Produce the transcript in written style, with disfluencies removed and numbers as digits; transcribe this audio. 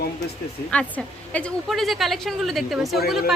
কম বেচতেছি। আচ্ছা, এই যে উপরে যে কালেকশনগুলো দেখতে পাচ্ছি ওগুলো।